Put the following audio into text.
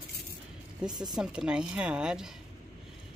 This is something I had.